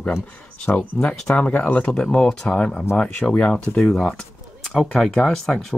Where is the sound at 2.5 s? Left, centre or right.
Centre.